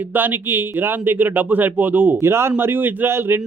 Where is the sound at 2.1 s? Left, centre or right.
Right.